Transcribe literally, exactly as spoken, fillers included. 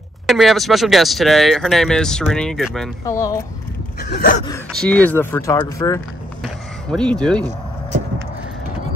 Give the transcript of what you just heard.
And we have a special guest today. Her name is Serenity Goodwin. Hello. She is the photographer. What are you doing?